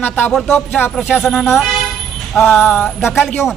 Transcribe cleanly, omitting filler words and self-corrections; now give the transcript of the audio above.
ताबडतोब प्रशासनानं दखल घेऊन.